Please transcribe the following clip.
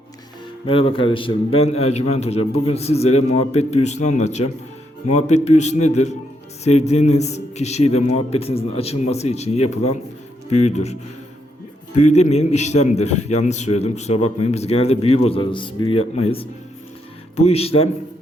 Merhaba kardeşlerim, ben Ercüment Hoca. Bugün sizlere muhabbet büyüsünü anlatacağım. Muhabbet büyüsü nedir? Sevdiğiniz kişiyle muhabbetinizin açılması için yapılan büyüdür. Büyü demeyelim, işlemdir. Yanlış söyledim, kusura bakmayın. Biz genelde büyü bozarız, büyü yapmayız. Bu işlem